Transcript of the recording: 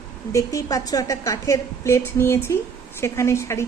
দেখতেই পাচ্ছ একটা কাঠের প্লেট নিয়েছি, সেখানে শাড়ি।